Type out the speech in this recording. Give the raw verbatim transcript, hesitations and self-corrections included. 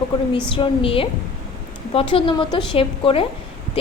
করে মিশ্রণ নিয়ে পছন্দ মতো শেপ করে।